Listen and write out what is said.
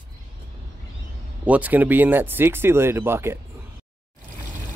What's going to be in that 60 litre bucket?